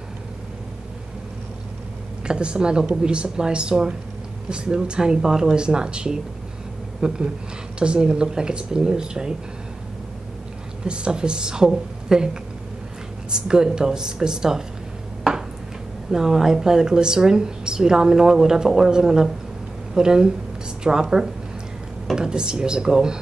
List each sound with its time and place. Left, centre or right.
2.2 s speech: centre
10.8 s speech: centre
13.3 s speech: centre
16.1 s speech: centre